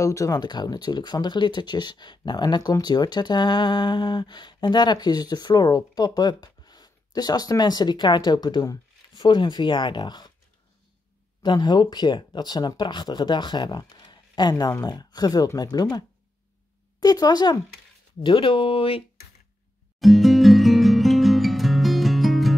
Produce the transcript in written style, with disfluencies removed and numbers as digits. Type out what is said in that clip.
Want ik hou natuurlijk van de glittertjes. Nou, en dan komt die hoor. Tada! En daar heb je dus de floral pop-up. Dus als de mensen die kaart open doen voor hun verjaardag, dan hoop je dat ze een prachtige dag hebben. En dan gevuld met bloemen. Dit was hem. Doei doei!